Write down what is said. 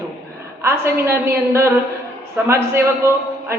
આ સેમિનારની અંદર સમાજ સેવકો.